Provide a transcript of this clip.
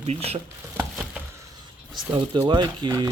Більше. Ставте лайки.